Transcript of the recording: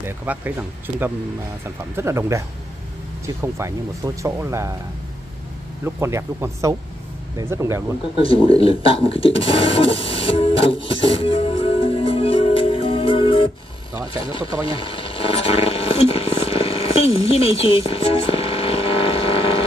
Để các bác thấy rằng trung tâm sản phẩm rất là đồng đều, chứ không phải như một số chỗ là lúc con đẹp lúc con xấu. Đấy, rất đồng đều luôn. Cung cấp các dịch vụ điện lực tạo một cái tiện Đó, chạy rất tốt các bác nha. 並唔意味住。